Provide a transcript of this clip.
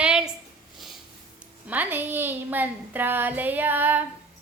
Friends, ಮನೆಯೇ ಮಂತ್ರಾಲಯ.